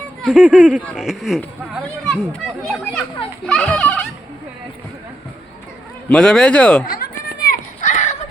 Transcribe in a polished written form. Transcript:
মজা পেয়েছো?